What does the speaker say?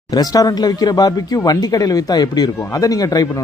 ரெஸ்டாரண்ட்ல விற்கிற பார்பிக்யூ வண்டி கடையில் வித்தா எப்படி இருக்கும், அதை நீங்க ட்ரை பண்ணணும்.